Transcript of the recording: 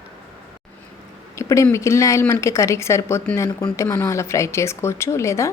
ఇప్పుడు ఈ మిగిలిన ఆయిల్ మనకి కర్రీకి సరిపోతుంది అనుకుంటే మనం అలా ఫ్రై చేసుకోవచ్చు, లేదా.